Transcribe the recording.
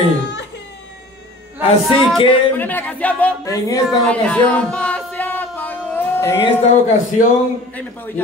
Así que en esta ocasión.